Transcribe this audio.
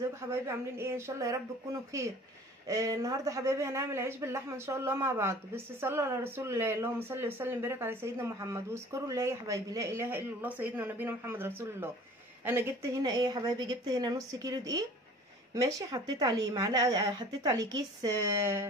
ازيكم حبايبي، عاملين إيه؟ ان شاء الله يا رب تكونوا بخير. النهارده حبايبي هنعمل عيش باللحمه ان شاء الله مع بعض. بس صلوا على رسول الله، اللهم صل وسلم وبارك على سيدنا محمد، واذكروا الله يا حبايبي، لا اله الا الله سيدنا ونبينا محمد رسول الله. أنا جبت هنا إيه يا حبايبي؟ جبت هنا نص كيلو دقيق، ماشي، حطيت عليه معلقه، حطيت عليه كيس.